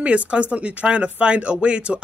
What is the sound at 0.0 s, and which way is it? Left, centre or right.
Speech, right.